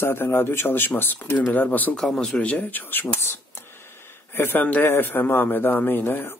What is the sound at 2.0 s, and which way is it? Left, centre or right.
A man's voice, centre.